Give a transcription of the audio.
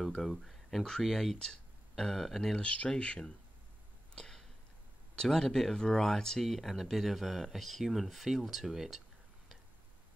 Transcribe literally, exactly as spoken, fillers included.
Logo and create uh, an illustration. To add a bit of variety and a bit of a, a human feel to it,